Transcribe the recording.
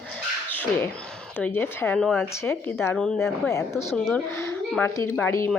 শুয়ে। তো এই যে ফ্যানও আছে, কি দারুণ দেখো, এত সুন্দর মাটির বাড়ি।